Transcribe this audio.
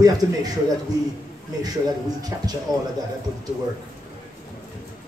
We have to make sure that we capture all of that and put it to work.